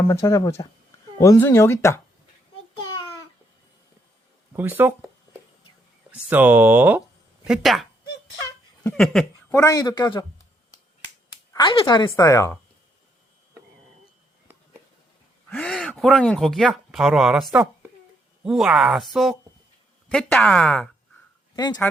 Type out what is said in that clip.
한번 찾아보자. 원숭이 여기 있다. 거기 쏙. 쏙. 됐다. 호랑이도 껴줘. 아이고, 잘했어요. 호랑이는 거기야? 바로 알았어? 우와, 쏙. 됐다. 잘.